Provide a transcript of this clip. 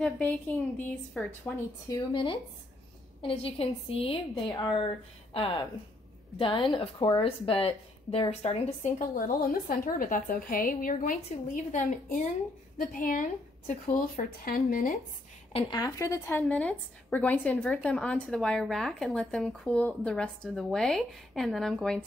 I'm baking these for 22 minutes, and as you can see, they are done, of course, but they're starting to sink a little in the center, but that's okay. We are going to leave them in the pan to cool for 10 minutes, and after the 10 minutes, we're going to invert them onto the wire rack and let them cool the rest of the way, and then I'm going